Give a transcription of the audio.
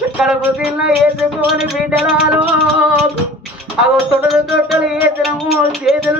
కడుపు తిన్న వేసుకొని బిడ్డలాలో అగో తొడలు తొట్టలు వేసినము చేతులు.